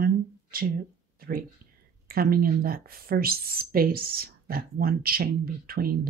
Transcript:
1, 2, 3. Coming in that first space, that one chain between.